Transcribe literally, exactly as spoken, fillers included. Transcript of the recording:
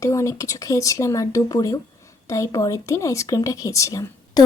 অনেক কিছু খেয়েছিলাম আর দুপুরেও, তাই পরের দিন আইসক্রিমটা খেয়েছিলাম। তো।